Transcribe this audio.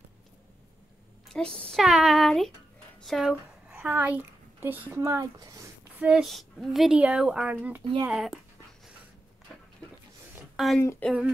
Sorry. So, hi, this is my first video, and yeah, and.